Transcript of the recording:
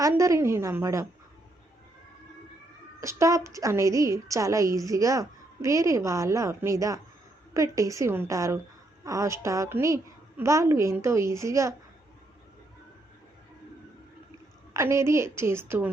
అందరినీ నమ్మడం స్టాప్ అనేది చాలా ఈజీగా వేరే వాళ్ళ మీద పెట్టేసి ఉంటారు. ఆ స్టాక్ని వాళ్ళు ఎంతో ఈజీగా అనేది చేస్తూ.